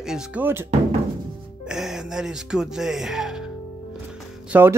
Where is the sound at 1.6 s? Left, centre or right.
Centre.